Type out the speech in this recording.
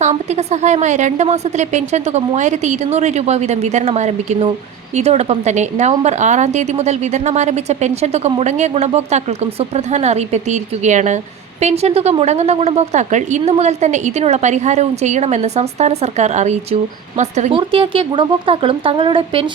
സാമ്പത്തിക സഹായമായ 2 മാസത്തിലെ പെൻഷൻ തുക 3200 രൂപ വീതം വിതരണം ആരംഭിക്കുന്നു. ഇതോടൊപ്പം തന്നെ നവംബർ 6-ാം തീയതി മുതൽ വിതരണം ആരംഭിച്ച പെൻഷൻ തുക മുടങ്ങിയ ഗുണഭോക്താക്കൾക്കും സുപ്രധാന അറിയിപ്പെത്തിയിരിക്കുകയാണ്. പെൻഷൻ തുക മുടങ്ങുന്ന ഗുണഭോക്താക്കൾ ഇന്നു മുതൽ തന്നെ ഇതിനുള്ള പരിഹാരവും ചെയ്യണമെന്ന് സംസ്ഥാന സർക്കാർ അറിയിച്ചു. മസ്റ്ററിംഗ് പൂർത്തിയാക്കിയ ഗുണഭോക്താക്കളും തങ്ങളുടെ പെൻഷൻ